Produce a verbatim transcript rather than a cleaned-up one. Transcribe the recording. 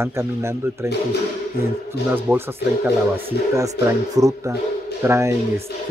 Van caminando y traen sus, en unas bolsas traen calabacitas, traen fruta, traen este.